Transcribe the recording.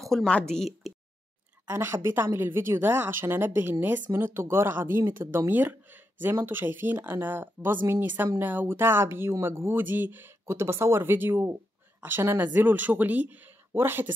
مع الدقيق. أنا حبيت اعمل الفيديو ده عشان أنبه الناس من التجار عديمة الضمير. زي ما أنتم شايفين أنا باظ مني سمنة وتعبي ومجهودي، كنت بصور فيديو عشان أنزله لشغلي وراحت.